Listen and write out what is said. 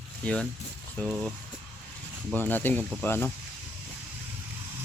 Yun. So, abangan natin kung paano.